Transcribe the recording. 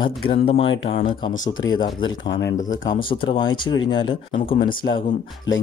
ഗ്രന്ഥമായിട്ടാണ് കാമസൂത്ര യഥാർത്ഥത്തിൽ കാണേണ്ടത്. കാമസൂത്ര വായിച്ചു കഴിഞ്ഞാൽ നമുക്ക് മനസ്സിലാകും.